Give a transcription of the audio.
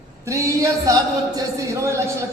3 years hard work చేసి 20 లక్షల.